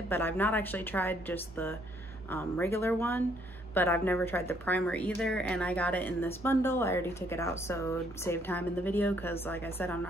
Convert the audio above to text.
But I've not actually tried just the regular one, but I've never tried the primer either, and I got it in this bundle. I already took it out, so save time in the video because, like I said, I'm not